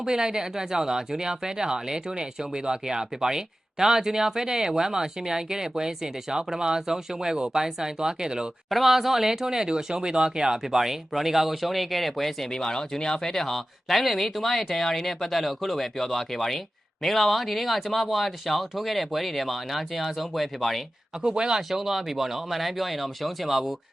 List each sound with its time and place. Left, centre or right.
0.0 s speech: centre
8.7 s speech: centre
12.5 s speech: centre
21.2 s speech: centre
21.7 s speech: centre